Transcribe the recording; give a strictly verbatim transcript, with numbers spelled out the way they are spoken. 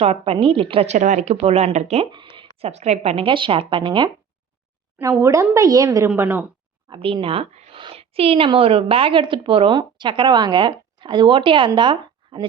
Start பண்ணி literature வரைக்கும் போகலான் இருக்கேன். சப்ஸ்கிரைப் பண்ணுங்கள், ஷேர் பண்ணுங்கள். நான் உடம்பை ஏன் விரும்பணும் அப்படின்னா, சரி, நம்ம ஒரு பேக் எடுத்துகிட்டு போகிறோம் சக்கரை வாங்க, அது ஓட்டையாக இருந்தால் அந்த.